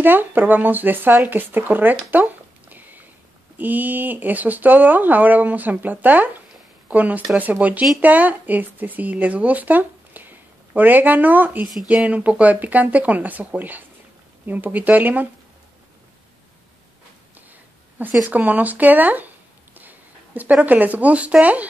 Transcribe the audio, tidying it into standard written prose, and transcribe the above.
Probamos de sal que esté correcto. Y eso es todo. Ahora vamos a emplatar con nuestra cebollita, si les gusta, orégano y si quieren un poco de picante con las hojuelas y un poquito de limón. Así es como nos queda. Espero que les guste.